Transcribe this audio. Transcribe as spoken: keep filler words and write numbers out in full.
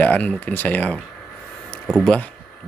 Mungkin saya rubah.